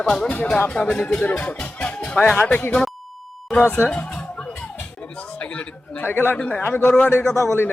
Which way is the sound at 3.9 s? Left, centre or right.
Left.